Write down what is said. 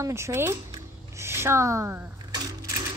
And trade? Sure.